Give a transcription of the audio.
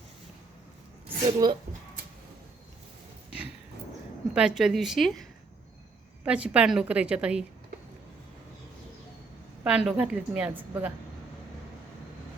सर्व. पाचव्या दिवशी पाचवी पांडव करायची. आता ही पांडव घातलेत मी आज बघा.